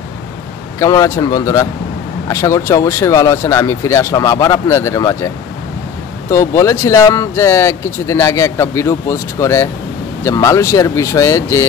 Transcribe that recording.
কেমন আছেন বন্ধুরা? আশা করছি অবশ্যই ভালো আছেন। আমি ফিরে আসলাম আবার আপনাদের মাঝে। তো বলেছিলাম যে কিছুদিন আগে একটা ভিডিও পোস্ট করে যে মালয়েশিয়ার বিষয়ে যে